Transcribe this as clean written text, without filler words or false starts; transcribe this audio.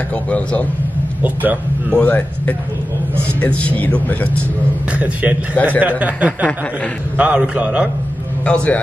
Oppå hverandre sånn. Åtte, ja. Og det er en kilo med kjøtt. Et fjell. Det er et fjell, det. Ja, er du klar, da? Altså, jeg